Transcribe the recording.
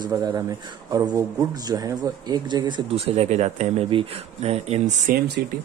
वगैरह में, और वो गुड्स जो हैं वो एक जगह से दूसरे जगह जाते हैं, maybe in same city.